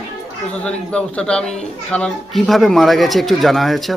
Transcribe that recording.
প্রশাসনিক ব্যবস্থাটা আমি থানার। কিভাবে মারা গেছে একটু জানা হয়েছে?